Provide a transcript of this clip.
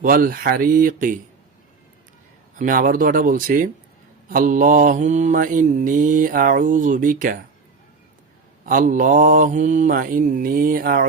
ওয়াল হারিকি। আমি আবার দোয়াটা বলছি, আল্লাহুম্মা ইন্নী আউযু বিকা, আল্লাহুম্মা ইন্নী।